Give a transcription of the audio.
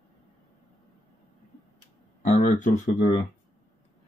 I write also the